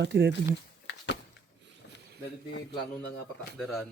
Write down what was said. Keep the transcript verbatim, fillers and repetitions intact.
Dati dito. Dati ti plano na nga patakderan.